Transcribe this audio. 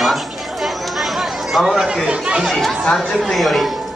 ます。まもなく2時30分より。